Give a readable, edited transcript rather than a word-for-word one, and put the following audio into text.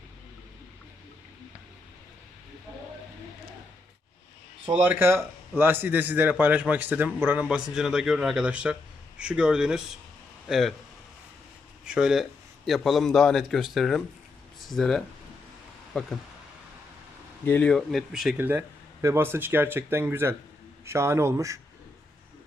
Sol arka lastiği de sizlere paylaşmak istedim. Buranın basıncını da görün arkadaşlar. Şu gördüğünüz, evet. Şöyle yapalım, daha net gösteririm sizlere. Bakın. Geliyor net bir şekilde ve basınç gerçekten güzel. Şahane olmuş.